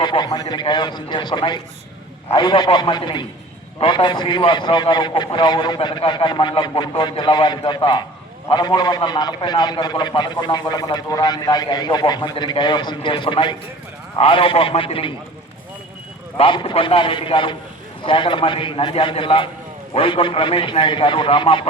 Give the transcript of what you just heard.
బహుమతిని కైవసం చేసుకున్నాయి. ఐదో బహుమతిని తోట శ్రీనివాసరావు గారు, కొప్పురావూరు, పెదకాకాని మండలం, గుంటూరు జిల్లా వారి జత 1344 అడుగుల 11 అంగుళముల దూరాన్ని లాగి ఐదో బహుమతిని కైవసం చేసుకున్నాయి. ఆరో బహుమతిని బాబు కొండారెడ్డి గారు, శాగలమర్రి, నంద్యాల జిల్లా, వైకుంఠ రమేష్ నాయుడు గారు, రామాపురం.